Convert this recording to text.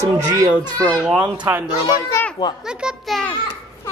Some geodes for a long time. They're like, what? Look up there.